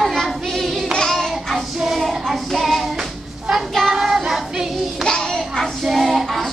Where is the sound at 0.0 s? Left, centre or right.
Centre.